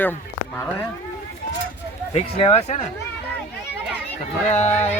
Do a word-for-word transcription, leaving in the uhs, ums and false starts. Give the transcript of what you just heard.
મારો હે ફિક્સ લેવા છે ને તો થોડા.